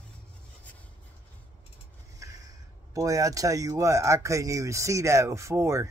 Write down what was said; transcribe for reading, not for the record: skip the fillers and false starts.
Boy, I tell you what, I couldn't even see that before.